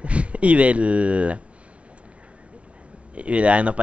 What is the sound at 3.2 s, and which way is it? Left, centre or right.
Speech, right.